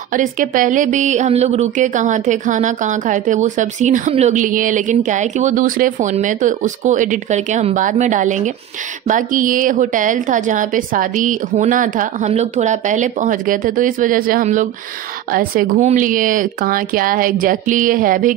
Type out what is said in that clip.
और इसके पहले भी हम लोग रुके कहाँ थे, खाना कहाँ खाए थे, वो सब सीन हम लोग लिए हैं, लेकिन क्या है कि वो दूसरे फ़ोन में, तो उसको एडिट करके हम बाद में डालेंगे। बाकी ये होटल था जहाँ पे शादी होना था, हम लोग थोड़ा पहले पहुँच गए थे, तो इस वजह से हम लोग ऐसे घूम लिए कहाँ क्या है एग्जैक्टली ये है भी।